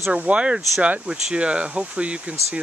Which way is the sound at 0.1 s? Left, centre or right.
Right.